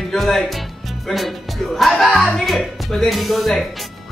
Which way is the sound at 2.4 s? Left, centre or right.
Centre.